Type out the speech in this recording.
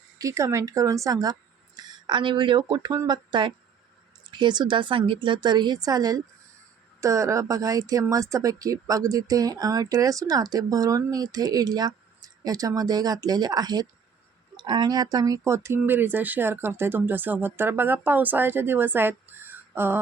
की कमेंट करून सांगा आणि व्हिडिओ कुठून बघताय हे सुद्धा सांगितलं तरीही चालेल. तर बघा, इथे मस्तपैकी अगदी ते ट्रे असतो ना, ते भरून मी इथे इडल्या याच्यामध्ये घातलेले आहेत. आणि आता मी कोथिंबिरीचं शेअर करते तुमच्यासोबत. तर बघा, पावसाळ्याचे दिवस आहेत.